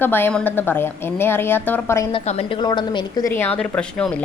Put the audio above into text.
ഭയമുണ്ടെന്ന് പറയാം. എന്നെ അറിയാത്തവർ പറയുന്ന കമന്റുകളോടൊന്നും എനിക്കിതുവരെ യാതൊരു പ്രശ്നവുമില്ല.